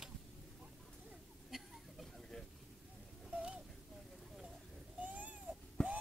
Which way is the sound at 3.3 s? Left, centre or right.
Centre.